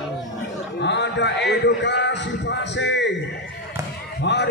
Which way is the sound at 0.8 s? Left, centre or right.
Left.